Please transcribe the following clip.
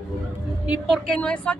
Y porque no es